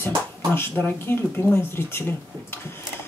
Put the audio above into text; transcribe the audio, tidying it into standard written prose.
Наши дорогие, любимые зрители.